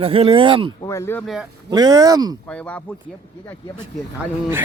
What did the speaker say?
ก็คือลืม บ่แม่นเลื่อมเนี่ย ลืม คอยว่าผู้เขียบเขียบเขียบมันเขียนขาหนึ่ง